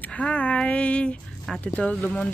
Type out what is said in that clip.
Hi, Ate Dol.